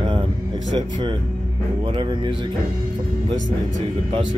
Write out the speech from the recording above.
Except for whatever music you're listening to, the bus.